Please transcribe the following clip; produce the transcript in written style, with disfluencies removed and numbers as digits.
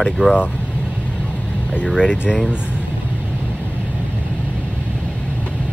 Mardi Gras. Are you ready, James?